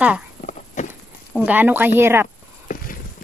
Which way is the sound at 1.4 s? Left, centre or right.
Right.